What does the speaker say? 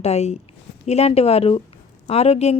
ఉంటాయి. ఇలాంటి వారు ఆరోగ్యంగా.